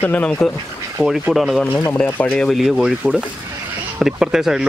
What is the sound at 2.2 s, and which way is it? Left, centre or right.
Speech, centre.